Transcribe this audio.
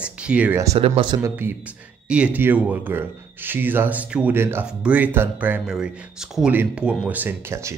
Scary. So them are some peeps. 8-year-old girl. She's a student of Braeton Primary School in Portmore, St. Catherine.